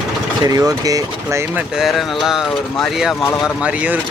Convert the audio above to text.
சரி okay, climate வேறு நல்லா ஒரு மாதிரியாக மழை வர மாதிரியும் இருக்குது.